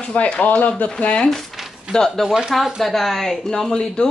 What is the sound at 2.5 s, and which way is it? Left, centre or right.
Speech, centre.